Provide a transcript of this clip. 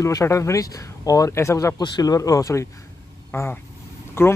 Silver satin finish और ऐसा कुछ आपको सिल्वर सॉरी हाँ क्रोम।